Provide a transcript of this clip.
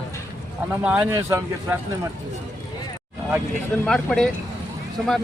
ನಮ್ಮ ಆಂಜನೇಯ ಸ್ವಾಮಿಗೆ ಪ್ರಾರ್ಥನೆ ಮಾಡ್ತೀವಿ ಸರ್. ಆಗಿದೆ. ಅದನ್ನು ಮಾಡಿಕೊಡಿ. ಸುಮಾರು.